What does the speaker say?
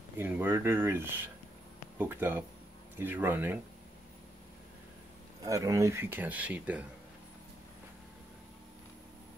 Inverter is hooked up, is running. I don't know if you can see the